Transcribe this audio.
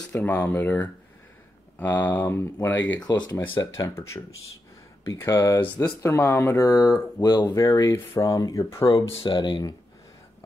Thermometer when I get close to my set temperatures, because this thermometer will vary from your probe setting.